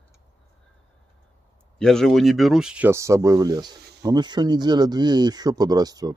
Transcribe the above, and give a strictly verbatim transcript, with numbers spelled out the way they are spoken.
Я же его не беру сейчас с собой в лес. Он еще неделя-две и еще подрастет.